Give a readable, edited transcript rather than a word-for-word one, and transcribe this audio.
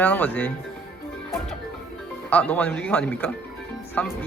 하는 거지. 아, 너무 많이 움직인 거 아닙니까? 3,